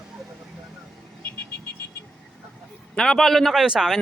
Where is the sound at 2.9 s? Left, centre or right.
Centre.